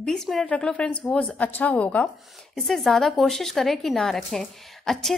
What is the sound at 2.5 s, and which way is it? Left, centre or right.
A woman's voice, centre.